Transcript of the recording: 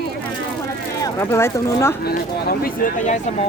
เราไปไว้ตรงนู้นเนาะ ของพี่เสือกับยายสมอ